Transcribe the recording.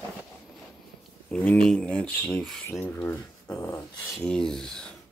Mini naturally flavored cheese.